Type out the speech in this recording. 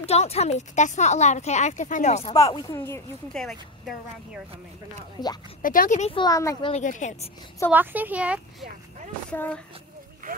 Don't tell me. That's not allowed, okay? I have to find them myself. But we can you can say like they're around here or something, but not like. Yeah, but don't give me full on like really good hints. So walk through here. Yeah. So.